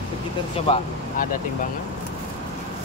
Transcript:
Sekitar Coba ada timbangan.